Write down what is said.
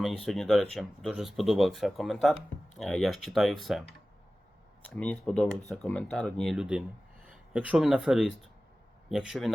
Мені сьогодні, до речі, дуже сподобався коментар. Я ж читаю все. Мені сподобався коментар однієї людини. Якщо він аферист, якщо він